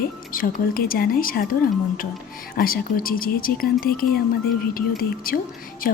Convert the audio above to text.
সকলকে জানাই সাদর আমন্ত্রণ। আশা করছি যে যেখান থেকেই আমাদের ভিডিও দেখছো।